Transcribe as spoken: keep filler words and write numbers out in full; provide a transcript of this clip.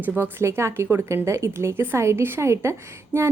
ബോക്സിലേക്ക് ആക്കി കൊടുക്കുന്നുണ്ട്. ഇതിലേക്ക് സൈഡ് ഡിഷായിട്ട് ഞാൻ.